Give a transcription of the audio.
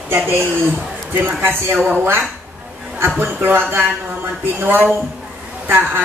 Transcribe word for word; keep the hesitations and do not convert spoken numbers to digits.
Jadi terima kasih awak apun keluarga nu aman pinuau tak.